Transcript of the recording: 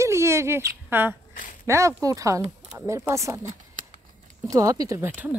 लिए जी। हाँ, मैं आपको उठा लूँ, मेरे पास आना तो आप इधर बैठो ना।